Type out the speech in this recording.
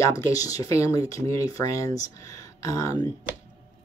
Obligations to your family, the community, friends.